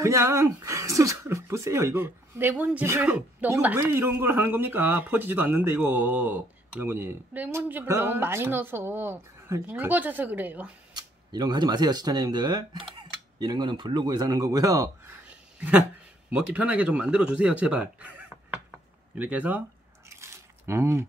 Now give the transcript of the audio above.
그냥 수저로 보세요. 이거 레몬즙을 너무 이거 왜 이런 걸 하는 겁니까? 퍼지지도 않는데 이거. 부장군님. 레몬즙을 너무 많이 넣어서 묽어져서 그래요. 이런 거 하지 마세요, 시청자님들. 이런 거는 블로그에서 하는 거고요. 그냥 먹기 편하게 좀 만들어 주세요, 제발. 이렇게 해서.